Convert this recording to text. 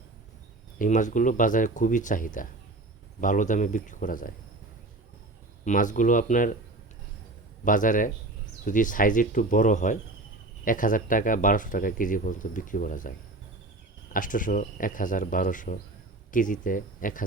এই মাছগুলো বাজারে খুবই চাহিদা, ভালো দামে বিক্রি করা যায়। মাছগুলো আপনার বাজারে যদি সাইজ একটু বড় হয় 1000 টাকা 1200 টাকা কেজি পর্যন্ত বিক্রি করা যায়। 800, 1000, 1200 কেজিতে 1000।